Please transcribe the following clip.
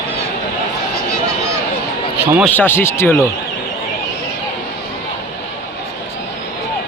সমস্যা সৃষ্টি হলো।